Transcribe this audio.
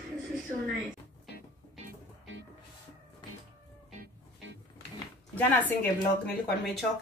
This is so nice. Jana singe vlog, nilikuwa nimechoka.